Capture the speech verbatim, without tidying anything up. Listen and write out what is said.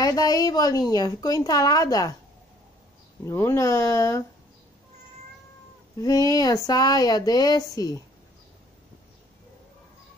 Sai daí, bolinha. Ficou entalada. Nuna. Venha, saia, desce.